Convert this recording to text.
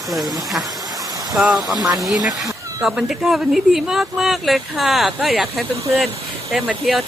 เลยนะคะ ก็ประมาณนี้นะคะ ก็บรรยากาศวันนี้ดีมากๆเลยค่ะ ก็อยากให้เพื่อนๆได้มาเที่ยว